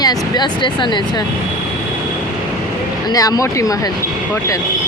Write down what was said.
અહીંયા બસ સ્ટેશને છે અને આ મોટી મહેલ હોટેલ.